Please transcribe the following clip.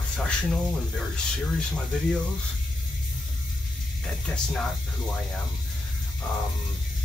Professional and very serious in my videos. That's not who I am.